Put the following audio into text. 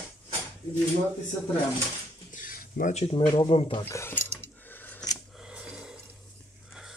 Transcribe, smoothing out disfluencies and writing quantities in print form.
Дізнатися треба. Значить, ми робимо так.